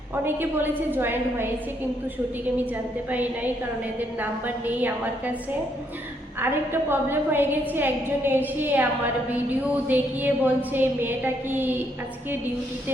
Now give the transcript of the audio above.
অনেকে বলেছে জয়েন্ট হয়েছে, কিন্তু সঠিক আমি জানতে পারি নাই, কারণ এদের নাম্বার নেই আমার কাছে। আরেকটা প্রবলেম হয়ে গেছে, একজন এসে আমার ভিডিও দেখিয়ে বলছে মেয়েটা কি আজকে ডিউটিতে।